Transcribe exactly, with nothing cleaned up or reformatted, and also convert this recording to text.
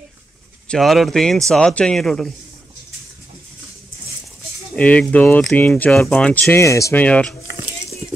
चार और तीन सात चाहिए टोटल। एक दो तीन चार पाँच छः हैं इसमें यार।